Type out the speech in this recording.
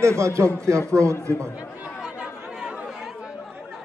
Never jump for your frownsy man.